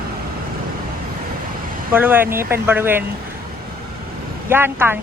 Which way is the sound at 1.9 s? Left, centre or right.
Centre.